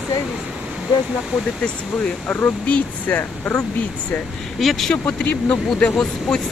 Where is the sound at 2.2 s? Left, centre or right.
Left.